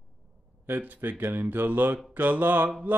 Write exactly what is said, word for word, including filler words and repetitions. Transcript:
It's beginning to look a lot